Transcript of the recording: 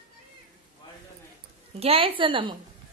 घ्यायचं ना मग.